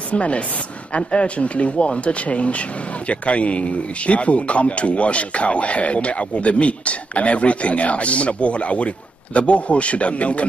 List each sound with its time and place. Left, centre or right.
0.1 s speech: left